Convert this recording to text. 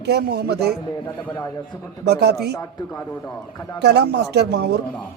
K Muhammad Baqavi, Kalam master Mavoor.